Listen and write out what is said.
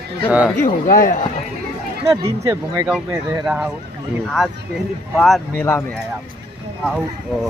हाँ। होगा यार। इतना दिन से बोंगाईगांव में रह रहा हूँ, लेकिन आज पहली बार मेला में आया हूँ।